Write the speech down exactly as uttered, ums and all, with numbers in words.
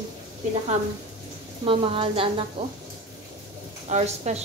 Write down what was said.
Pinaka mamahal na anak, oh. Our special.